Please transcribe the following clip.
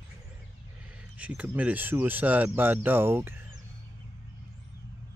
She committed suicide by dog.